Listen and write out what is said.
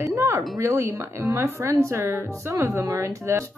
Not really. My friends are, some of them are into that.